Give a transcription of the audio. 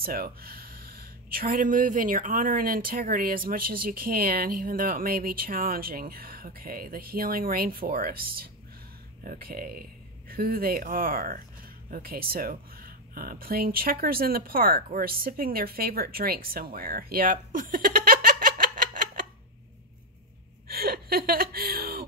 So try to move in your honor and integrity as much as you can, even though it may be challenging. Okay, the healing rainforest. Okay, who they are. Okay, so playing checkers in the park or sipping their favorite drink somewhere. Yep.